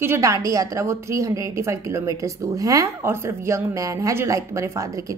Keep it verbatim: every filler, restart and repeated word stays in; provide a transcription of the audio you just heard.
कि जो डांडी यात्रा वो three hundred eighty five kilometre दूर है और सिर्फ यंग मैन है जो लाइक तुम्हारे फादर की।